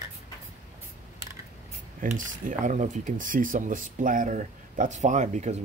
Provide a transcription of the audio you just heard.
And I don't know if you can see some of the splatter. That's fine because